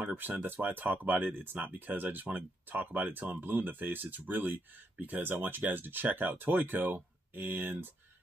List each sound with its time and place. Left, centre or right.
0.0 s speech: right